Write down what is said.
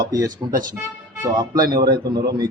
Copy చేసుకుంటూ వచ్చిన. So upline ఎవరైతే ఉన్నారో మీకు.